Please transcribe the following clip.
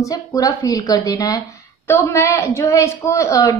से पूरा फील कर देना है। तो मैं जो है इसको।